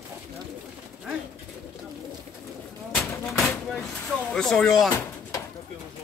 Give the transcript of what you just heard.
Goed zo, Johan.